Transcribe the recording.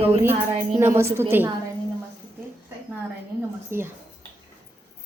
गौरी नारायणी नमस्तुते. नारायणी नमस्तुते, नारायणी नमस्ते. या.